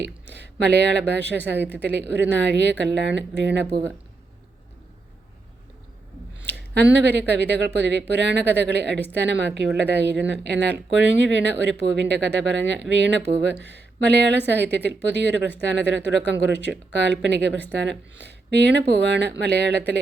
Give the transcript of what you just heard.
മലയാള ഭാഷാ സാഹിത്യത്തിലെ ഒരു നാഴികക്കല്ലാണ് വീണപൂവ്. അന്നുവരെ കവിതകൾ പൊതുവെ പുരാണകഥകളെ അടിസ്ഥാനമാക്കിയുള്ളതായിരുന്നു. എന്നാൽ കൊഴിഞ്ഞുവീണ ഒരു പൂവിന്റെ കഥ പറഞ്ഞ വീണപൂവ് മലയാള സാഹിത്യത്തിൽ പുതിയൊരു പ്രസ്ഥാനത്തിന് തുടക്കം കുറിച്ചു: കാൽപ്പനിക പ്രസ്ഥാനം. വീണപൂവാണ് മലയാളത്തിലെ